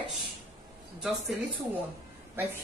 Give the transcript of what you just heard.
Just a little one. But